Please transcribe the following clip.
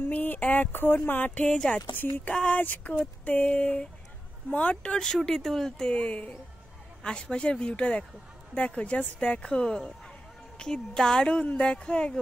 আমি এখন মাঠে যাচ্ছি কাজ করতে, মটরশুঁটি তুলতে। আশপাশের ভিউটা দেখো, দেখো, জাস্ট দেখো কি দারুণ, দেখো।